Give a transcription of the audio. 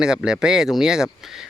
นะครับและเป้ตรงนี้ครับ